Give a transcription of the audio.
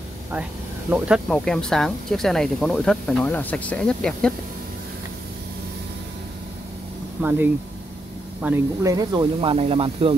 Đây, nội thất màu kem sáng. Chiếc xe này thì có nội thất phải nói là sạch sẽ nhất, đẹp nhất. Màn hình cũng lên hết rồi nhưng màn này là màn thường.